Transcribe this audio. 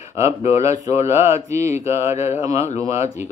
Afdalas sholatika adada ma'lumatika.